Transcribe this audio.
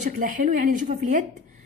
شكلها حلو، يعني نشوفها في اليد.